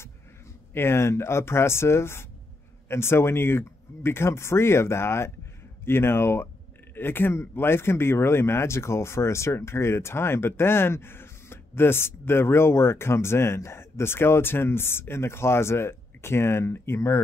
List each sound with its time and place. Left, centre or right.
0.7 s speech: left